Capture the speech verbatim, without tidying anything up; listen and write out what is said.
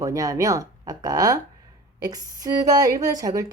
뭐냐 하면 아까 x가 일보다 작을